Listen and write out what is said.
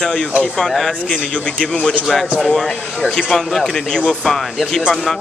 Tell you, keep on asking and you'll be given what you ask for. Keep on looking and you will find. Keep on knocking.